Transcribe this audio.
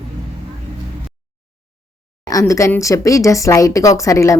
అందుకని చెప్పి జస్ట్ లైట్గా ఒకసారి ఇలా.